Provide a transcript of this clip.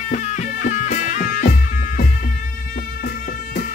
(no speech)